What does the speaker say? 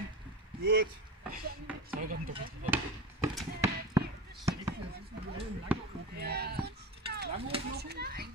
Gut. Das war gerade ein Doppeltreffer. Lange hochlochen?